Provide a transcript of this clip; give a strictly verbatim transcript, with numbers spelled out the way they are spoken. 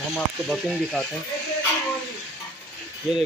हम आपको बफिंग दिखाते हैं। ये।